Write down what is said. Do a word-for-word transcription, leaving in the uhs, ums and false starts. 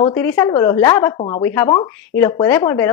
Utilizar, los lavas con agua y jabón y los puedes volver a